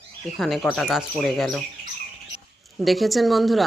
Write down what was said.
এখানে কটা গাছ পড়ে গেল। দেখেছেন বন্ধুরা?